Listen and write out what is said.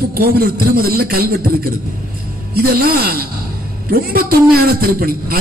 கோவிலூர் திருமதில கல்வெட்டு இருக்கிறது. இதெல்லாம் ரொம்ப தொன்மையான திருப்பணி.